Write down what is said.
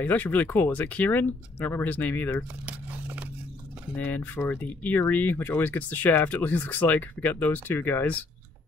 He's actually really cool. Is it Kieran? I don't remember his name either. And then for the Eyrie, which always gets the shaft, it looks like, we got those two guys.